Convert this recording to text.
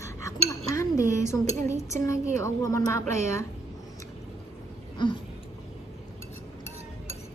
Aku nggak pandai, sumpitnya licin lagi. Ya Allah, mohon maaf lah ya.